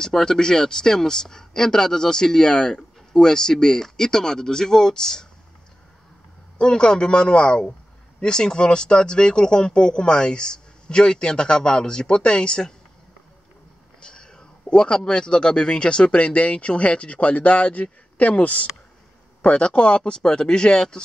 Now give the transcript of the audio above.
Porta-objetos, temos entradas auxiliar USB e tomada 12 volts. Um câmbio manual de 5 velocidades, veículo com um pouco mais de 80 cavalos de potência. O acabamento do HB20 é surpreendente, um hatch de qualidade. Temos porta-copos, porta-objetos.